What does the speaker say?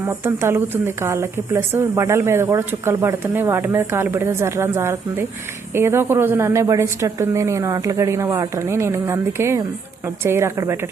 మొత్తం తలుగుతుంది కాళ్ళకి. ప్లస్ బండల మీద కూడా చుక్కలు పడుతున్నాయి, వాటి మీద కాలు పెడితే జర్రని జారుతుంది. ఏదో ఒక రోజు నన్నే పడేసేటట్టుంది నేను అంట్లు కడిగిన వాటర్ని. నేను ఇంక అందుకే చైర్ అక్కడ పెట్టట్లేదు.